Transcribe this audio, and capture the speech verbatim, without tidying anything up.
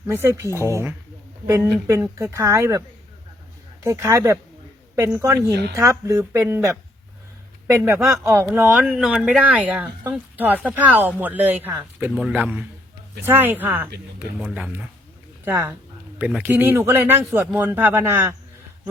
ไม่ใช่ผี ของ เป็นเป็นคล้ายๆแบบ คล้ายๆแบบเป็นก้อนหินทับหรือเป็นแบบ เป็นแบบว่าออกร้อนนอนไม่ได้ค่ะ ต้องถอดเสื้อผ้าออกหมดเลยค่ะ เป็นมนต์ดำ ใช่ค่ะ เป็นมนต์ดำเนาะ จ้ะ เป็นมากี่ปี ทีนี้หนูก็เลยนั่งสวดมนต์ภาวนา